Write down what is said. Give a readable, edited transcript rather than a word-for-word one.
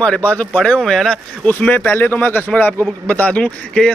हमारे पास पड़े हुए हैं ना, उसमें पहले तो मैं कस्टमर आपको बता दूं कि ये।